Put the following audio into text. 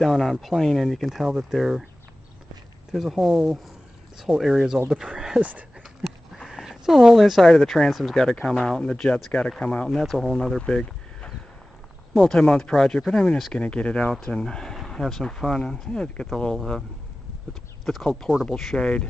Down on plane, and you can tell that there's a whole, this whole area is all depressed. So the whole inside of the transom's got to come out, and the jet's got to come out, and that's a whole nother big multi-month project. But I'm just going to get it out and have some fun. And yeah, get the little, that's called portable shade.